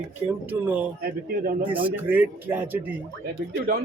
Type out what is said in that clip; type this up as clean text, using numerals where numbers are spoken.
Came to know this great tragedy.